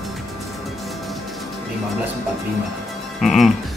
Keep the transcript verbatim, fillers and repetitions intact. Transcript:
lima belas empat puluh lima. Mm-mm.